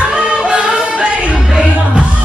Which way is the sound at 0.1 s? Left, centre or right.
Right.